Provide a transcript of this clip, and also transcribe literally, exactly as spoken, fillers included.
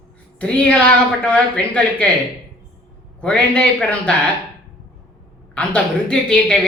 ஸ்திரீகளாகப்பட்டவர் பெண்களுக்கு குழந்தை பிறந்த அந்த விருத்தி தீட்டை.